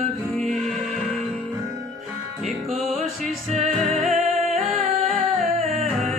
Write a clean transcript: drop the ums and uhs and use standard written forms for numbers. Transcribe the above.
भी ये कोशिशें।